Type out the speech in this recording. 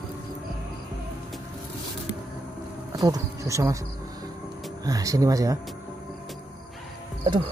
Aduh, susah Mas. Nah, sini Mas ya. Aduh.